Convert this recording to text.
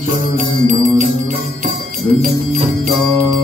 Vrinda.